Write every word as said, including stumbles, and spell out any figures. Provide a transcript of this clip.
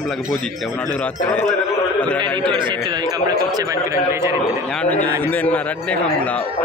ಕಂಬ್ಳಗ್ ಪೋದಿತ್ತೆ ಅವು ನಡು ರಾತ್ರಿ. ಯಾನು ಒಂದೆನ್ನ ರಡ್ಡೆ ಕಂಬ್ಳ.